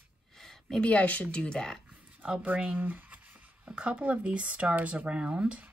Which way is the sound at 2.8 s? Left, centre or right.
Right.